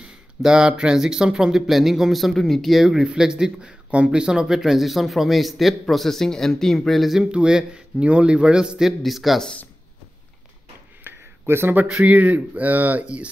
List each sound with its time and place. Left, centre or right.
0.4 s speech: centre
3.0 s speech: centre
7.0 s speech: centre
7.2 s a man's voice: centre
9.0 s speech: centre
11.1 s a sound: right
11.9 s a man's voice: centre
12.2 s speech: right